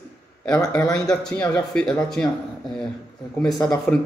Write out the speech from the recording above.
Ela ainda tinha, ela tinha começado a